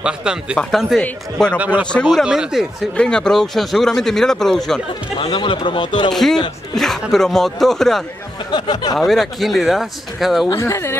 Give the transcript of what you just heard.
Bastante. ¿Bastante? Sí. Bueno, pero seguramente, sí, venga producción, seguramente, mirá la producción. Mandamos la promotora. ¿Qué? La promotora. A ver a quién le das cada una.